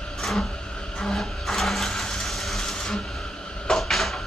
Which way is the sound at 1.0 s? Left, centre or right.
Centre.